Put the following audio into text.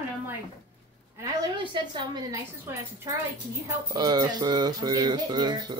And I'm like, and I literally said something in the nicest way. I said, Charlie, can you help me? Because I'm getting hit here.